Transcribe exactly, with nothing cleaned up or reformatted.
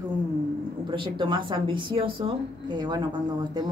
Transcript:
Un, un proyecto más ambicioso, que bueno, cuando estemos